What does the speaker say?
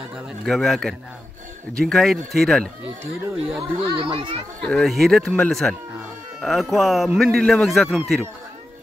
ገበያ ቀን ጂንካ ትሄዳለህ? ሄደህ ትመለሳለህ እኮ። ምንድን ለመግዛት ነው የምትሄደው?